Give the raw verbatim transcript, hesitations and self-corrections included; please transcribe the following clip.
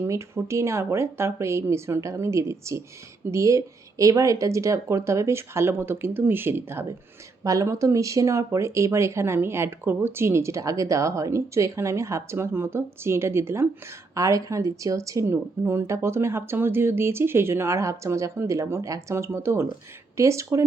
Minute ফুটিয়ে নেওয়ার পরে তারপরে এই মিশ্রণটা আমি দিয়ে দিচ্ছি। দিয়ে এবার এটা যেটা করতে হবে, বেশ ভালো মতো কিন্তু মিশিয়ে দিতে হবে। ভালো মতো মিশিয়ে নেওয়ার পরে এইবার এখানে আমি অ্যাড করব চিনি, যেটা আগে দেওয়া হয়নি। তো এখানে আমি হাফ চামচ মতো চিনিটা দিয়ে দিলাম। আর এখানে দিচ্ছি হচ্ছে নুন। নুনটা প্রথমে হাফ চামচ দিয়ে দিয়েছি, সেই জন্য আর হাফ চামচ এখন দিলাম, মোট এক চামচ মতো হলো। টেস্ট করে।